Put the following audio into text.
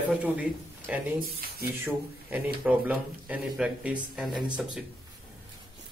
Refer to the any issue, any problem, any practice and any substitute.